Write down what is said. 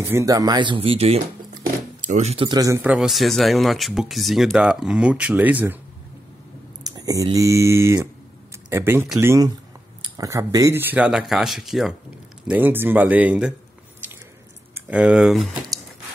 Bem-vindo a mais um vídeo aí. Hoje eu tô trazendo para vocês aí um notebookzinho da Multilaser. Ele é bem clean. Acabei de tirar da caixa aqui, ó. Nem desembalei ainda.